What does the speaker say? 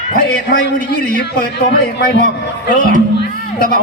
พระเอกไม่มือนี้อีหลีเปิดตัวพระเอกไม่พร้อม เออ แต่ว่า